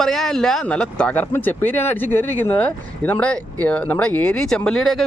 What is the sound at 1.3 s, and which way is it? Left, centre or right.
Speech, left.